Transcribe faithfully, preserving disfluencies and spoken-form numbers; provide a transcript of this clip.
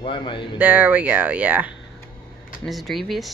Why am I even There we go, yeah. Misdreavus.